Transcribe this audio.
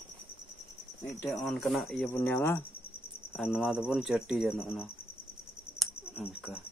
ᱢᱤᱫᱴᱮᱡ ᱚᱱᱠᱟᱱᱟᱜ ᱤᱭᱟᱹ ᱵᱚᱱ ᱧᱟᱢᱟ᱾ ᱟᱨ ᱱᱚᱣᱟ ᱫᱚᱵᱚᱱ ᱪᱟᱹᱴᱤᱡᱟ ᱱᱚᱜᱼᱚ ᱱᱚᱣᱟ ᱚᱱᱠᱟ᱾